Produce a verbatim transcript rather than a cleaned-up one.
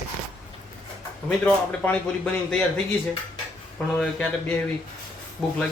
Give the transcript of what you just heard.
તો મિત્રો, આપણે પાણીપુરી બનીને તૈયાર થઈ ગઈ છે, પણ હવે ક્યારે બે એવી ભૂખ લાગી.